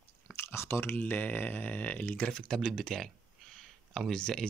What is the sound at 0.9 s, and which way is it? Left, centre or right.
Speech, left.